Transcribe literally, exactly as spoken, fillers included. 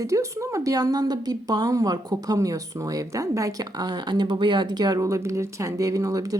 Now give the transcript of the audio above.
Hissediyorsun ama bir yandan da bir bağın var, kopamıyorsun o evden. Belki anne baba yadigarı olabilir, kendi evin olabilir.